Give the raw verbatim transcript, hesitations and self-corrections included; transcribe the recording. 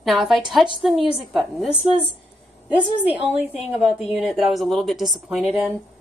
Now, if I touch the music button, this was, this was the only thing about the unit that I was a little bit disappointed in.